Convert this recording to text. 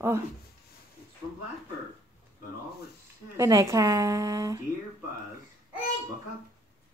โอ้ It's from Blackbird, but all it says ไปไหนคะ Dear Buzz, look up.